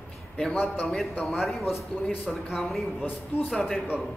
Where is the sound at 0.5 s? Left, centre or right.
Left.